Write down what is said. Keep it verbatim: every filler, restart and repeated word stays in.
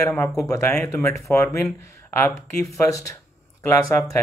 हम आपको बताएं तो मेटफॉर्मिन आपकी first class of.